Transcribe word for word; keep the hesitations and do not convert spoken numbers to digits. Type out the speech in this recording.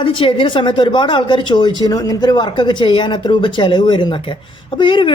അത് ചെയ്തതിന് സമയത്ത് ഒരുപാട് ആൾക്കാർ ചോദിച്ചിരുന്നു, ഇങ്ങനത്തെ ഒരു വർക്കൊക്കെ ചെയ്യാൻ എത്ര രൂപ ചിലവ് വരുന്നൊക്കെ. അപ്പോൾ ഈ ഒരു.